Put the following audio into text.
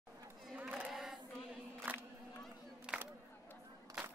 To the sea.